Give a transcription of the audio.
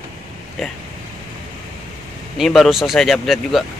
Ya. Ini baru selesai di upgrade juga.